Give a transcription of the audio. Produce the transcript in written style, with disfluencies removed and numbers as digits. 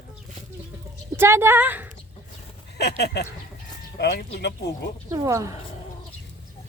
Tsada! Parang itlog ng pugo. Wow.